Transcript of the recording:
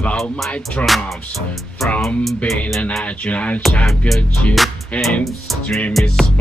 About my trumps from being a national championship and streaming.